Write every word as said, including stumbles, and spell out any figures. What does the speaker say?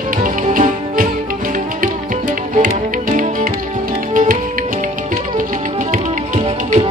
(no speech)